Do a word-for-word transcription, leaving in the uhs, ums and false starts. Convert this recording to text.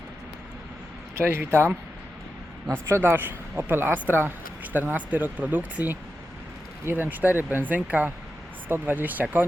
Cześć, witam. Na sprzedaż Opel Astra, czternasty rok produkcji, jeden cztery benzynka, sto dwadzieścia koni.